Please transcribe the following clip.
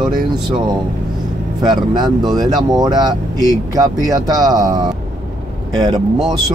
Lorenzo, Fernando de la Mora y Capiatá. Hermoso.